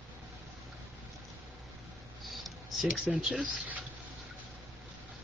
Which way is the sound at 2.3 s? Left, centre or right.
Centre.